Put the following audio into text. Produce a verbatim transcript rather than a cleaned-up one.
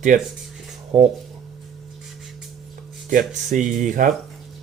เจ็ด หก เจ็ด สี่ครับ